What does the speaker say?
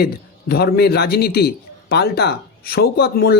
ধর্মের রাজনীতি, পাল্টা শওকত মোল্লা।